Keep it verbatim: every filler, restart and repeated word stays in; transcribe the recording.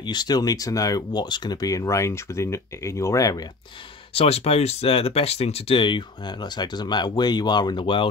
You still need to know what's gonna be in range within in your area. So I suppose uh, the best thing to do, uh, like I say, it doesn't matter where you are in the world.